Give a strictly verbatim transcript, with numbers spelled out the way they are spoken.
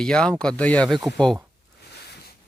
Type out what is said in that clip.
Ямка, де я викопав.